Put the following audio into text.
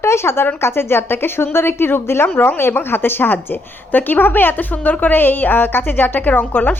এই সাধারণ কাচের জারটাকে সুন্দর একটি রূপ দিলাম রং এবং হাতের সাহায্যে। তো কিভাবে এত সুন্দর করে এই কাচের জারটাকে রং করলাম।